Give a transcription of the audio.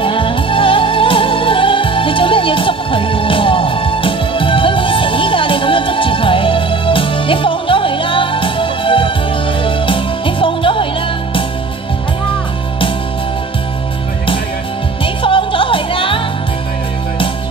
你做咩要捉佢喎？佢會死㗎！你咁樣捉住佢，你放咗佢啦，你放咗佢啦，你放咗佢啦。